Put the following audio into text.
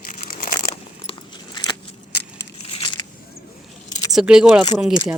सगळे गोळा करून घेते.